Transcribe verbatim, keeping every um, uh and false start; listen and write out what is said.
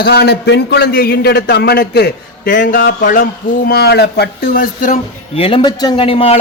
அழகான பெண் குழந்தையை ஈன்றெடுத்த அம்மனுக்கு தேங்காய் பழம், பூமாலை, பட்டு வஸ்திரம், எலும்புச்சங்கனி மாலை.